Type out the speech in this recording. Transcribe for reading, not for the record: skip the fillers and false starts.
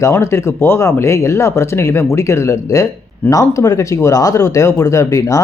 கவனத்திற்கு போகாமலே எல்லா பிரச்சனைகளுமே முடிக்கிறதுல இருந்து நாம் தமிழர் கட்சிக்கு ஒரு ஆதரவு தேவைப்படுது அப்படின்னா.